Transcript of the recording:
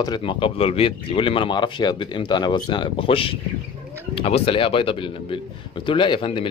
فترة ما قبل البيض؟ يقول لي ما أنا ما أعرفش هي هتبيض إمتى، أنا بس بخش أبص الاقيها بيضة. قلت له لا يا فندم.